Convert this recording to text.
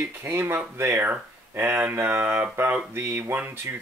It came up there, and about the 1, 2,